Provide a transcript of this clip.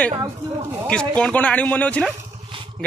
କ'ଣ କ'ଣ ଆଣିବୁ ମନେ ଅଛି ନା?